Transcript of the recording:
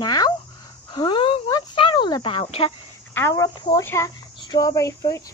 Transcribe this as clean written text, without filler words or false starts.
Now? Huh? What's that all about? Our reporter, Strawberry Fruits,